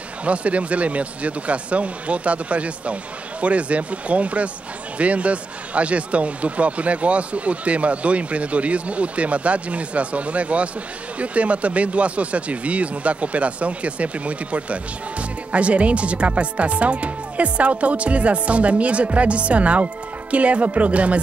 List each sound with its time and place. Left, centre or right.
0.2 s speech: right